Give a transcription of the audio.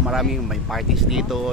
Maraming may parties dito.